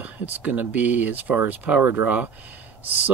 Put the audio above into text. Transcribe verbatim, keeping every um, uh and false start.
it's gonna be as far as power draw. So.